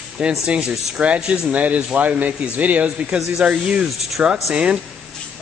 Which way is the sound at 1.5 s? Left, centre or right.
Right.